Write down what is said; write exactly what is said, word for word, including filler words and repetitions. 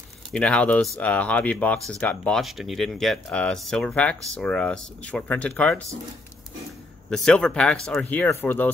You know how those uh, hobby boxes got botched and you didn't get uh, silver packs or uh, short printed cards? The silver packs are here for those.